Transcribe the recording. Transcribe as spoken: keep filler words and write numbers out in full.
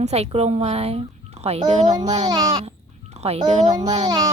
ใส่กรงไว้ หอยเดินออกมานะ หอยเดินออกมานะ